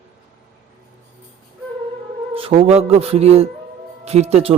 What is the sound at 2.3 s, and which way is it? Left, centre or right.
A man's voice, right.